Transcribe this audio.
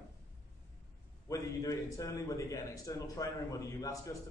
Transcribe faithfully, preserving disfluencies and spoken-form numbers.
Whether you do it internally, whether you get an external trainer in, whether you ask us to